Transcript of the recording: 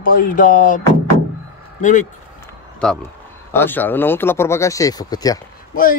Pe aici, dar nimic. Tablă. Așa, înăuntru la portbagaj ce ai făcut? Ia. Băi,